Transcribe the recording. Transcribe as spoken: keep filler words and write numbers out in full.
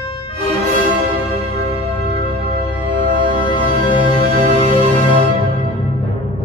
(no speech)